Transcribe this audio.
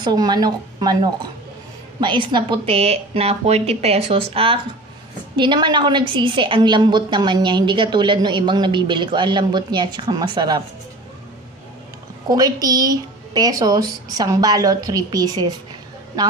So, manok. Mais na puti na 40 pesos. Ah, di naman ako nagsisi. Ang lambot naman niya. Hindi katulad ng ibang nabibili ko. Ang lambot niya tsaka masarap. 40 pesos, isang balot, 3 pieces. Na.